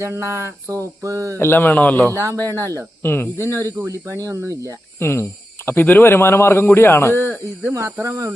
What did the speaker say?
എണ്ണ, സോപ്പ് എല്ലാം വേണമല്ലോ. എല്ലാം വേണമല്ലോ. ഇതിനൊരു കൂലിപ്പണിയൊന്നുമില്ല. അപ്പൊ ഇതൊരു വരുമാന മാർഗം കൂടിയാണ്. ഇത് മാത്രമേ.